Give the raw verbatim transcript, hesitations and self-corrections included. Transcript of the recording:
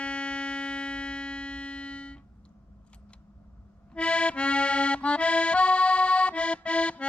(no speech)